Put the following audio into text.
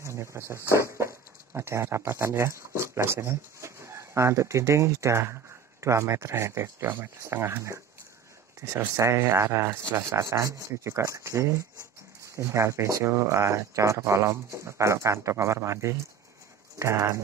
Ini proses ada rapatan ya sebelah sini. Nah, untuk dinding sudah 2 meter ya, itu 2 meter setengah. Nah, selesai arah sebelah selatan itu juga tadi, tinggal besok cor kolom kalau kantong kamar mandi dan.